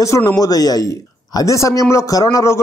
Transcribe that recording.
కేసులు నమోదయ్యాయి. అదే సమయంలో కరోనా రోగుల